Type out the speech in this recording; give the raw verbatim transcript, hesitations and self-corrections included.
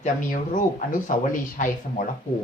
จะมีรูปอนุสาวรีย์ชัยสมรภูมิ